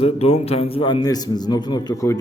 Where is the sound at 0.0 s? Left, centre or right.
Left.